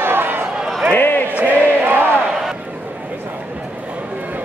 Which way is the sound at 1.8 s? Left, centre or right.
Right.